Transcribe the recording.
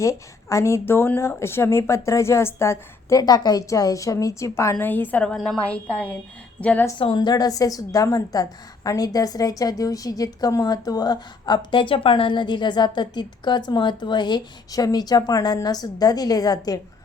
आणि दोन शमीपत्र जे असतात ते टाकायचे आहे. शमीची पानं ही सर्वांना माहीत आहेत, ज्याला सौंदड असे सुद्धा म्हणतात. आणि दसऱ्याच्या दिवशी जितकं महत्त्व आपट्याच्या पानांना दिलं जातं तितकंच महत्त्व हे शमीच्या पानांनासुद्धा दिले जाते.